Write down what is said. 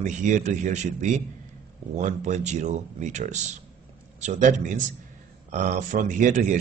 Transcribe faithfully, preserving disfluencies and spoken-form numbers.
Here to here should be one point zero meters. So that means, uh, from here to here.